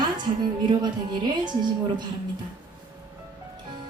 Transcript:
작은 위로가 되기를 진심으로 바랍니다.